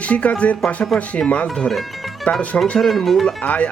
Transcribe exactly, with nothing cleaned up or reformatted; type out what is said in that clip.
কৃষিকাজের পাশাপাশি মাছ ধরেন। তার সংসারের মূল আয়।